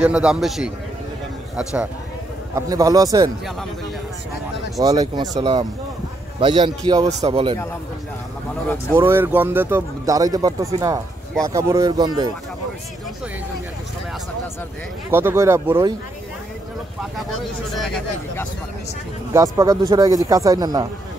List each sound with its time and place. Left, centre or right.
0.0 s a man's voice: centre
4.7 s speech: centre
8.9 s speech: centre
15.0 s speech: centre
17.7 s a man's voice: centre
19.3 s speech: centre